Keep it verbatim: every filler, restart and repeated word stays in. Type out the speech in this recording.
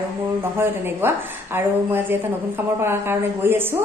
মোৰ নহয় তেনেকুৱা। আৰু মই আজি এটা নতুন কামৰ কাৰণে গৈ আছোঁ।